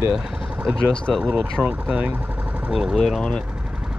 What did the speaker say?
Yeah, adjust that little trunk thing, a little lid on it.